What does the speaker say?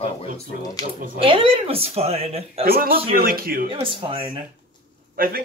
Oh, wait, that's the wrong fucking Animated was fun. It looked really cute. It was fun. I think.